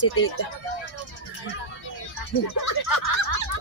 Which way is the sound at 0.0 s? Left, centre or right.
Left.